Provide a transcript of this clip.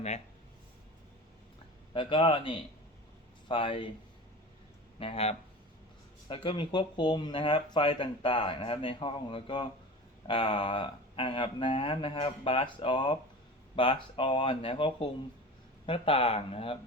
ไหม แล้วก็นี่ ไฟ นะครับ แล้วก็มีควบคุมนะครับ ไฟต่างๆนะครับในห้องแล้วก็ อ่างอาบน้ำนะครับ bath off bath on นะควบคุม หน้าต่างนะครับ